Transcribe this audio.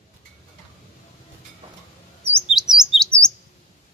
(no speech)